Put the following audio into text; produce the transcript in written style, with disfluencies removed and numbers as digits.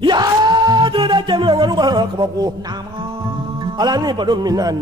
Ya duda cɛminɛ ŋanu kabako. Ala ni baro min na.